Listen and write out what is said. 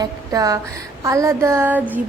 একটা আলাদা।